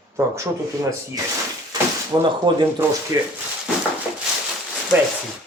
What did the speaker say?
Так, що тут у нас є? Понаходимо трошки спецій.